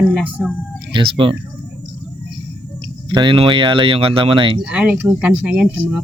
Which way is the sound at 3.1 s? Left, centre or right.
Right.